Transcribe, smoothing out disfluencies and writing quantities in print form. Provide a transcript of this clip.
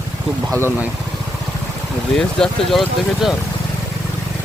খুব ভালো নয়। রেস যাচ্ছে জলের, দেখেছ?